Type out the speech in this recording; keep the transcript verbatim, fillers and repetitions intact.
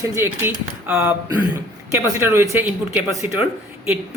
যে একটি ক্যাপাসিটার রয়েছে, ইনপুট ক্যাপাসিটর। এ।